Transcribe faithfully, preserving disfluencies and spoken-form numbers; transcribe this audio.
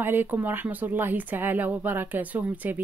عليكم ورحمة الله تعالى وبركاته. متابعين.